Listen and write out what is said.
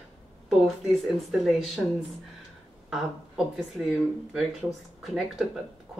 Both these installations are obviously very closely connected, but